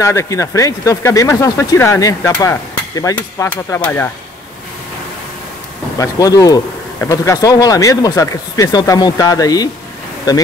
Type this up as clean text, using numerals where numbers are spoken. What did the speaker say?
Nada aqui na frente, então fica bem mais fácil para tirar, né? Dá para ter mais espaço para trabalhar. Mas quando é para trocar só o rolamento, moçada, que a suspensão tá montada aí, também.